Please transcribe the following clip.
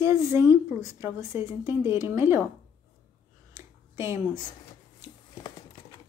Exemplos para vocês entenderem melhor. Temos.